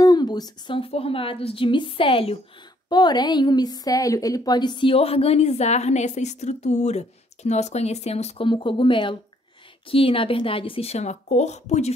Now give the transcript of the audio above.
Ambos são formados de micélio, porém o micélio ele pode se organizar nessa estrutura que nós conhecemos como cogumelo, que na verdade se chama corpo de